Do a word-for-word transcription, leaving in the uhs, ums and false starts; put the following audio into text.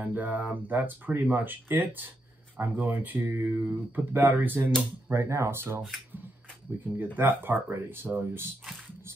And um, that's pretty much it. I'm going to put the batteries in right now so we can get that part ready. So you just